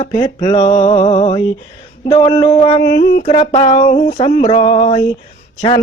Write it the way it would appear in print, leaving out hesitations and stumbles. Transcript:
เพชรพลอย โดนลวงกระเป๋าซ้ำรอยฉัน